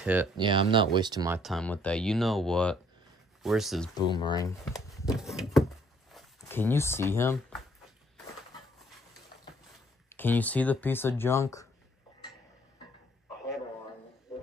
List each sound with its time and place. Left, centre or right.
0.0 s speech: centre
0.4 s speech: centre
1.4 s speech: centre
3.9 s speech: centre
5.1 s speech: centre
10.1 s speech: centre